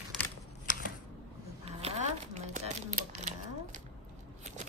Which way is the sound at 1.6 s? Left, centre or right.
Right.